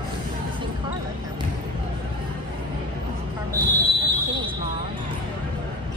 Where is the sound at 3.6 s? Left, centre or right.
Centre.